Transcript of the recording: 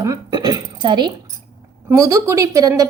Sorry, Muthukudi பிறந்த.